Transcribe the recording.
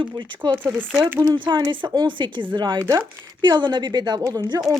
Bu çikolatalısı. Bunun tanesi 18 liraydı. Bir alana bir bedava olunca 10.